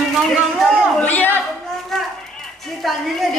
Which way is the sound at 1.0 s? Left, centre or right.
Left.